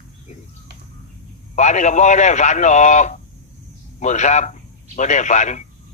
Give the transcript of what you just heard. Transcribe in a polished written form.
ฝันก็บ่ได้ฝันออก เบิกทรัพย์บ่ได้ฝัน